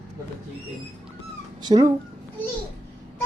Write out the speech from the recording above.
Butter chicken. Silo.